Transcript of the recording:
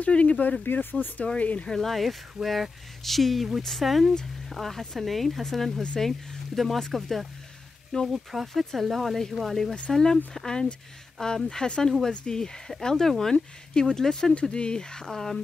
Reading about a beautiful story in her life where she would send Hassanain, Hassan and Hussein, to the mosque of the noble Prophet sallallahu alaihi wasallam, and Hassan, who was the elder one, he would listen to the